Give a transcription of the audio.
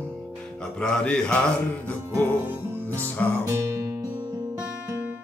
Hy praat die harde kole saam.